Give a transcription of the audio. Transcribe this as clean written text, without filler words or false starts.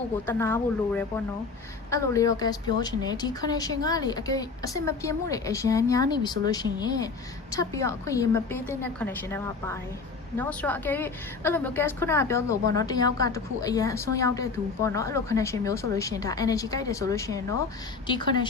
ကိုသနားဖို့လိုတယ်ပေါ့နော်အဲ့လိုလေးတော့ gas ပြောချင်တယ်ဒီ connection ကလေအကယ်အဆင်မပြေမှုတွေအရမ်းများနေပြီဆိုလို့ရှိရင်ထပ်ပြီးတော့အခွင့်အရေးမပေးတဲ့ connection တွေမှာပါတယ်နော်ဆိုတော့အကယ်၍အဲ့လိုမျိုး gas ခုနကပြောလို့ပေါ့နော်တယောက်ကတခုအရမ်းအစွန်းရောက်တဲ့သူပေါ့နော်အဲ့လို connection မျိုးဆိုလို့ရှိရင်ဒါ energy ကိုက်တယ်ဆိုလို့ရှိရင်တော့ဒီ connection